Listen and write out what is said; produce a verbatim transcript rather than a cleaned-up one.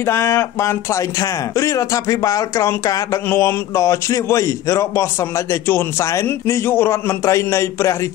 ដាបានថ្លែងថា រាជរដ្ឋាភិបាលក្រោមការដឹកនាំដ៏ឈ្លាសវៃរបស់សម្ដេចតេជោហ៊ុនសែន នាយករដ្ឋមន្ត្រីនៃព្រះរា